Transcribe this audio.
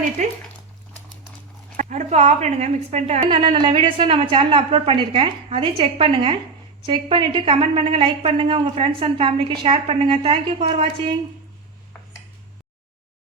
பண்ணிவிட்டு அடுப்பு ஆஃப் பண்ணிடுங்க. மிக்ஸ் பண்ணிட்டு நல்ல நல்ல வீடியோஸும் நம்ம சேனலில் அப்லோட் பண்ணியிருக்கேன். அதையும் செக் பண்ணுங்கள். செக் பண்ணிவிட்டு கமெண்ட் பண்ணுங்கள், லைக் பண்ணுங்கள், உங்கள் ஃப்ரெண்ட்ஸ் அண்ட் ஃபேமிலிக்கு ஷேர் பண்ணுங்கள். Thank you for வாட்சிங்.